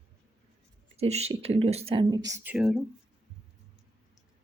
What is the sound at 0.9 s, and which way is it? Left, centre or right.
Speech, right.